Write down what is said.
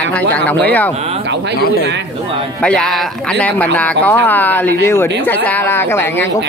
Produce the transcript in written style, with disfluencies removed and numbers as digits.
Hai Trần đồng ý không? Cậu thấy vui mà. Đúng rồi. Bây giờ anh em mình có review rồi đứng xa xa ra các bạn ăn của.